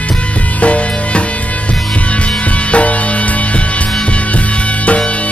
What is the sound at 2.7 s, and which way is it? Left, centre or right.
Music, left.